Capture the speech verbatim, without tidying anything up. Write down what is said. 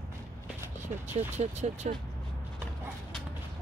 Shoot, shoot, shoot, shoot, shoot.